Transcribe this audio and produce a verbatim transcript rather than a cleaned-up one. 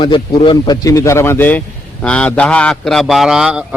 पूर्व आणि पश्चिम विदर्भामध्ये अं, दहा, अकरा, बारा.